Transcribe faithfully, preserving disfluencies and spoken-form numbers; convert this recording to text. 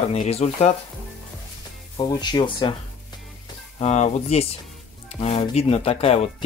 Результат получился. Вот здесь видно такая вот.